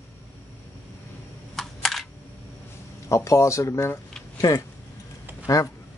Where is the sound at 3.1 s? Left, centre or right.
Left.